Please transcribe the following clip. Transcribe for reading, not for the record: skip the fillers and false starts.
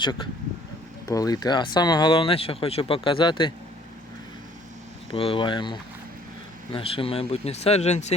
Полити. А саме головне, що хочу показати, поливаємо наші майбутні саджанці.